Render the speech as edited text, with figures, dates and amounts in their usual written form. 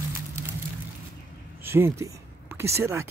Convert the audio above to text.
Gente, por que será que